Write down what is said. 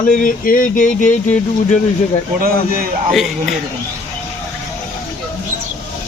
8 8 8 8 উঠে রয়েছে। ওটা যে আলোর জন্য এরকম।